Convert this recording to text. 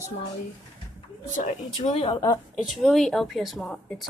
Molly. Sorry, it's really LPS Molly. It's